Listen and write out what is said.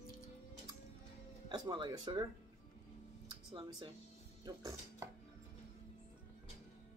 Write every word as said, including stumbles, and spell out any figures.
That's more like a sugar. So let me see. Nope.